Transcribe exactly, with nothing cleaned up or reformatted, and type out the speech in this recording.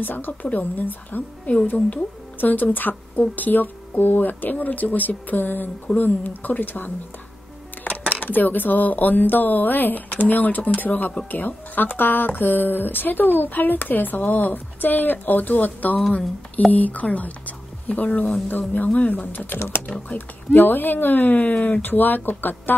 쌍꺼풀이 없는 사람? 이 정도? 저는 좀 작고 귀엽고 깨물어주고 싶은 그런 코를 좋아합니다. 이제 여기서 언더에 음영을 조금 들어가 볼게요. 아까 그 섀도우 팔레트에서 제일 어두웠던 이 컬러 있죠? 이걸로 언더 음영을 먼저 들어가도록 할게요. 여행을 좋아할 것 같다?